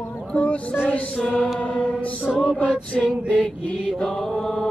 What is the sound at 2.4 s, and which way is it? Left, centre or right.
Chant, left.